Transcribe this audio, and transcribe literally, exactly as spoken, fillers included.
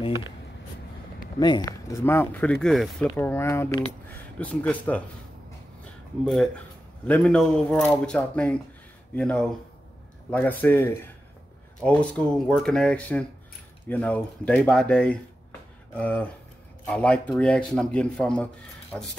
Me, man, this mount pretty good. Flip her around, do, do some good stuff. But let me know overall what y'all think. You know, like I said, old school working action, you know, day by day. Uh, I like the reaction I'm getting from her. I just